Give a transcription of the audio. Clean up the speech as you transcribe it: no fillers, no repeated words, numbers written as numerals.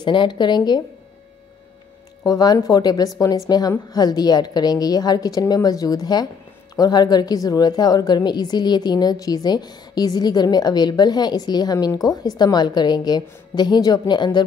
Add करेंगे और 1/4 tablespoon इसमें हम हल्दी ऐड करेंगे। ये हर किचन में मौजूद है और हर घर की ज़रूरत है और घर में इजीली ये तीनों चीज़ें इजीली घर में अवेलेबल हैं, इसलिए हम इनको इस्तेमाल करेंगे। दही जो अपने अंदर।